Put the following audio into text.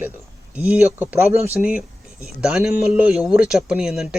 లేదు. ఈ యొక్క ప్రాబ్లమ్స్ని దానిమ్మల్లో ఎవరు చెప్పని ఏంటంటే.